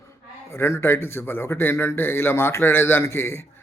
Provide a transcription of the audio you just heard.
రెండు టైటిల్స్ ఇవ్వాలి. ఒకటి ఏంటంటే ఇలా మాట్లాడేదానికి.